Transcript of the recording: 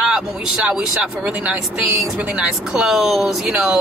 When we shop, we shop for really nice things, really nice clothes, you know.